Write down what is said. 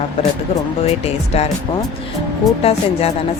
சாப்பிட்றதுக்கு ரொம்பவே டேஸ்ட்டாக இருக்கும். கூட்டாக செஞ்சால் தானே.